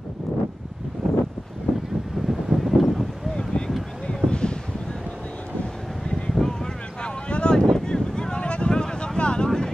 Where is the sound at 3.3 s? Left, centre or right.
Centre.